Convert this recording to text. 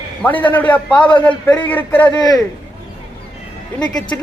மனிதனுடைய பாவங்கள் பெருகிருக்கிறது. இன்னைக்கு சின்ன